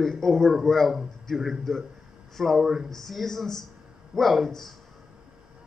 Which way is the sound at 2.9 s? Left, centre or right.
Centre.